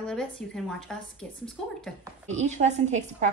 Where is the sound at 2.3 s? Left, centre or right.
Right.